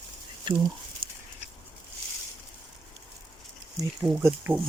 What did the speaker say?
Ito. May pugad po.